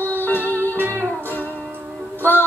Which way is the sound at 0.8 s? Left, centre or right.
Right.